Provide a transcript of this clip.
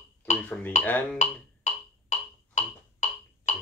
3 from the end. 1, 2,